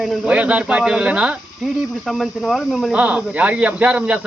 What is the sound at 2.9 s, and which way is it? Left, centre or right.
A man's voice, centre.